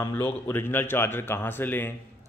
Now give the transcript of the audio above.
हम लोग original charger कहाँ से लें?